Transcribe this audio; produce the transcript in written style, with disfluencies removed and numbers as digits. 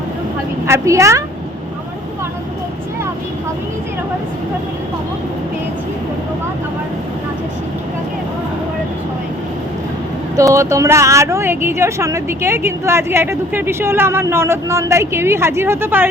ভাবিনি। আর প্রিয়া? আমার খুব আনন্দ হচ্ছে, আমি ভাবিনি যে এরকম সিলভার মেডেল পাবো, কিন্তু পেয়েছি। ধন্যবাদ আমার নাচের শিক্ষিকাকে এবং যুবভারতী সবাইকে। তো তোমরা আরও এগিয়ে যাও সামনের দিকে। কিন্তু আজকে একটা দুঃখের বিষয় হলো, আমার ননদ নন্দাই কেউই হাজির হতে পারে।